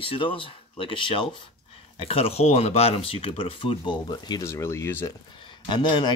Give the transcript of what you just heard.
You see those? Like a shelf. I cut a hole on the bottom so you could put a food bowl, but he doesn't really use it. And then I